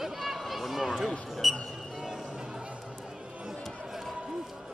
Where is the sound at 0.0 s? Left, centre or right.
Centre.